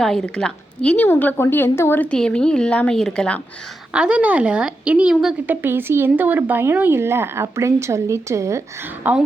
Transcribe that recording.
ஆயிருக்கலாம். இனி உங்களை கொண்டு எந்த ஒரு தேவையும் இல்லாமல் இருக்கலாம். அதனால் இனி இவங்கக்கிட்ட பேசி எந்த ஒரு பயனும் இல்லை அப்படின்னு சொல்லிட்டு அவங்க.